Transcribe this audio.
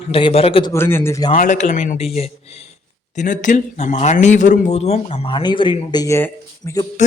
இன்றைய பரக்கத்து புரிந்த இந்த வியாழக்கிழமையினுடைய தினத்தில் நம் அனைவரும் ஓதுவோம். நம் அனைவரினுடைய மிக.